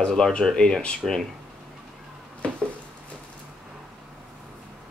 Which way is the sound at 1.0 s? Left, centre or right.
Centre.